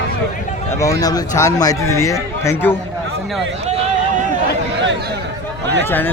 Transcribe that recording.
या भाऊंनी आपल्याला छान माहिती दिली आहे. Thank you. धन्यवाद. आपल्या चॅनल.